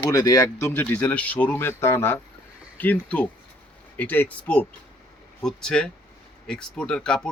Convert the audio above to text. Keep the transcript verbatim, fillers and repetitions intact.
বলে দিই, একদম যে ডিজেলের শোরুমের তা না, কিন্তু এটা এক্সপোর্ট হচ্ছে, এক্সপোর্টের কাপড়।